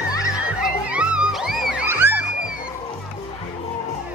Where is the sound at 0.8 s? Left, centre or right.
Centre.